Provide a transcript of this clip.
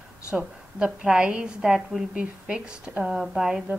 So the price that will be fixed by the